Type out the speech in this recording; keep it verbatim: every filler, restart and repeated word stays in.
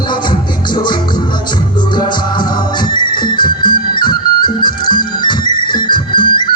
കെട്ടിച്ചുവക്കുന്ന ചുണ്ടുകളാ.